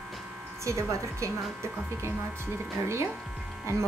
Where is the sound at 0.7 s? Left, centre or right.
Right.